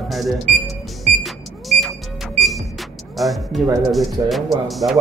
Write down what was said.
2D. Rồi, như vậy là việc sẽ đã.